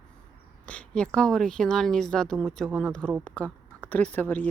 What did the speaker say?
Яка оригінальність задуму цього надгробка? Актриса.